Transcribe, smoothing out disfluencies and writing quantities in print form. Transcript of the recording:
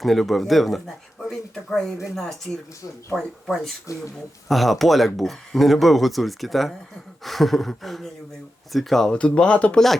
Не любив, дивно. Я не знаю, бо він такої нації польської був. Ага, поляк був. Не любив гуцульський, так? Той не любив. Цікаво. Тут багато поляків.